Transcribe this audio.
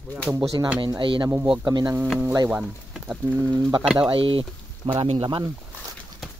Itong busing namin ay namumuwag kami ng laywan at baka daw ay maraming laman.